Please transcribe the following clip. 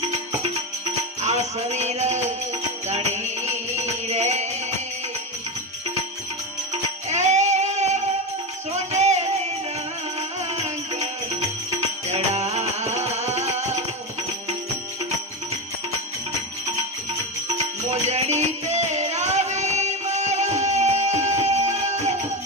આ શરીર ધણી રે, એ સોનેરી રંગ ચડાવું, મોજડી પહેરાવી મારા.